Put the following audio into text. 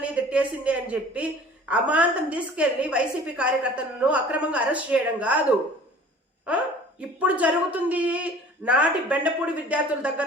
తిట్టేసింది అని చెప్పి అమాంతం తీసుకెళ్లి వైసీపీ కార్యకర్తలను అక్రమంగా అరెస్ట్ చేయడం కాదు. ఇప్పుడు జరుగుతుంది నాటి బెండపూడి విద్యార్థుల దగ్గర.